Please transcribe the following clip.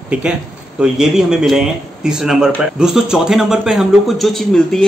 ठीक है, तो ये भी हमें मिले हैं तीसरे नंबर पर। दोस्तों चौथे नंबर पर हम लोग को जो चीज मिलती है।